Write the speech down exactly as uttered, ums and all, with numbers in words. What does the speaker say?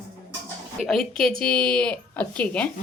ಐದು K G ಅಕ್ಕಿಗೆ.